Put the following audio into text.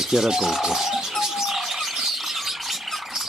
Сороковку.